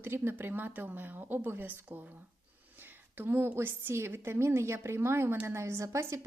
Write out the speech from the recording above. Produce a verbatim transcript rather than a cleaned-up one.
Потрібно приймати омегу обов'язково. Тому ось ці вітаміни я приймаю, у мене навіть в запасі.